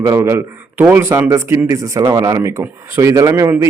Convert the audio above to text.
தொந்தரவுகள், தோல் சார்ந்த ஸ்கின் டிசீஸ் எல்லாம் வர ஆரம்பிக்கும். ஸோ இதெல்லாமே வந்து